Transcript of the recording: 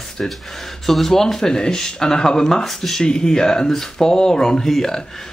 So there's one finished, and I have a master sheet here, and there's 4 on here.